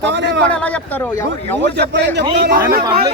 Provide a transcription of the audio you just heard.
Public కూడా ఎలా చెప్తారు? ఎవరు చెప్పాలని చెప్తారు?